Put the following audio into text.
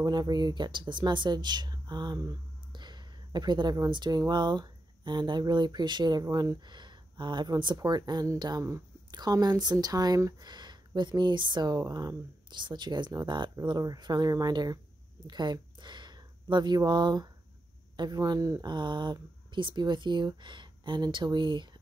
Whenever you get to this message, I pray that everyone's doing well, and I really appreciate everyone's support and comments and time with me. So just let you guys know that, a little friendly reminder. Okay. Love you all. Everyone, peace be with you. And until we